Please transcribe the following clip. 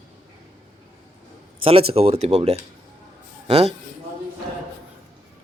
चालायचं का वरती बाबड्या? हां.